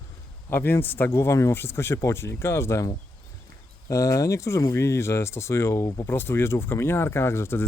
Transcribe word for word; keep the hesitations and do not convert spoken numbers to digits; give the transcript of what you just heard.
A więc ta głowa mimo wszystko się poci, każdemu. E, Niektórzy mówili, że stosują, po prostu jeżdżą w kominiarkach, że wtedy